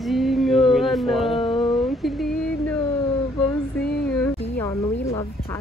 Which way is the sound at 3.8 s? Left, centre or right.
Left.